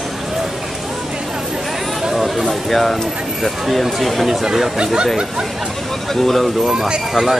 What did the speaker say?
Aw, tunah hian ZPM Chief Ministerial Candidate Pu Lalduhoma thalai.